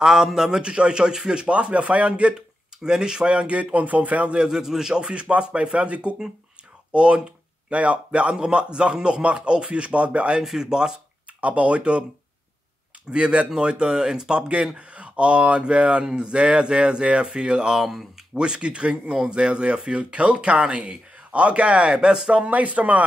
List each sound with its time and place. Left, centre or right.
0.0 s speech: centre
0.6 s speech: right
2.8 s speech: centre; by 4.4 s right
4.4 s speech: centre
10.4 s speech: centre
11.4 s speech: right
13.1 s speech: right
22.5 s speech: right